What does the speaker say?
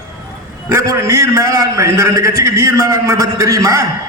இதே போல நீர் மேலாண்மை, இந்த ரெண்டு கட்சிக்கு நீர் மேலாண்மை பத்தி தெரியுமா?